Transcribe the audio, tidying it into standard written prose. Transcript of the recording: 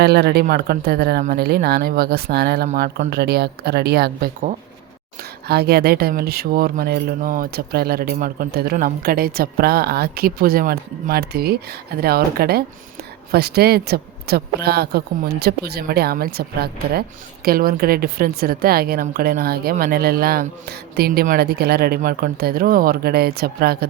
ಎಲ್ಲ ರೆಡಿ ಮಾಡ್ಕೊತಾ ಇದ್ದಾರೆ ನಮ್ಮ ಮನೇಲಿ. ನಾನು ಇವಾಗ ಸ್ನಾನ ಎಲ್ಲ ಮಾಡ್ಕೊಂಡು ರೆಡಿ ಆಗಬೇಕು. ಹಾಗೆ ಅದೇ ಟೈಮಲ್ಲಿ ಶಿವ ಅವ್ರ ಮನೆಯಲ್ಲೂ ಚಪ್ಪರ ಎಲ್ಲ ರೆಡಿ ಮಾಡ್ಕೊತಾಯಿದ್ರು. ನಮ್ಮ ಕಡೆ ಚಪ್ಪರ ಹಾಕಿ ಪೂಜೆ ಮಾಡ್ತೀವಿ, ಆದರೆ ಅವ್ರ ಕಡೆ ಫಸ್ಟೇ ಚಪ್ಪರ ಹಾಕೋಕ್ಕೂ ಮುಂಚೆ ಪೂಜೆ ಮಾಡಿ ಆಮೇಲೆ ಚಪ್ಪರ ಹಾಕ್ತಾರೆ. ಕೆಲವೊಂದು ಕಡೆ ಡಿಫ್ರೆನ್ಸ್ ಇರುತ್ತೆ. ಹಾಗೆ ನಮ್ಮ ಕಡೆಯೂ ಹಾಗೆ ಮನೇಲೆಲ್ಲ ತಿಂಡಿ ಮಾಡೋದಕ್ಕೆಲ್ಲ ರೆಡಿ ಮಾಡ್ಕೊತಾಯಿದ್ರು. ಹೊರಗಡೆ ಚಪ್ಪರ ಹಾಕೋದು.